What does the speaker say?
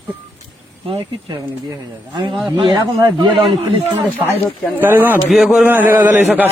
তোমাদের কিচ্ছু হবে না, বিয়ে হয়ে যাবে। আমি তোমাদের বিয়ে এরকম ভাবে বিয়ে দাওনি প্লিজ, তোমাদের পায়ে ধরছি আমি। তাহলে তোমার বিয়ে করবে না দেখা, তাহলে এইসব কাজ।